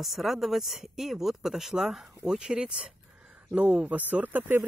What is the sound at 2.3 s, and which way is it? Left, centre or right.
Speech, centre.